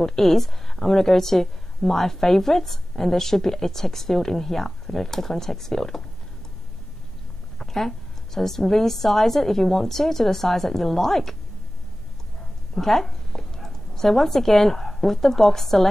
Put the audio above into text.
Is. I'm going to go to my favorites and there should be a text field in here. So I'm going to click on text field. Okay, so just resize it if you want to the size that you like. Okay, so once again, with the box selected,